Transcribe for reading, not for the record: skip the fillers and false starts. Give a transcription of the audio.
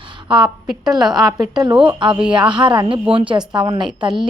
ఆ పిట్టలు అవి ఆహారాన్ని భోంచేస్తూ ఉన్నాయి. తల్లి.